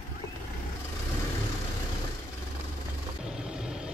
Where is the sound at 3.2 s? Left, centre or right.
Centre.